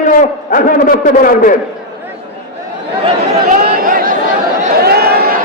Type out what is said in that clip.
এখন বক্তব্য রাখবেন।